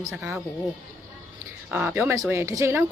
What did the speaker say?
စကားကိုပြောမယ်ဆိုရင်တစ်ချိန်လောက်။